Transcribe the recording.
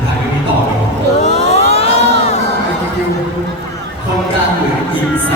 ถ่ายเรื่องนี้ต่อเลย คนกลางเหลืออีก